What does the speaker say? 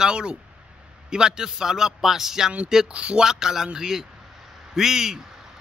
Kaolo, il va te falloir patienter trois calendriers. Oui.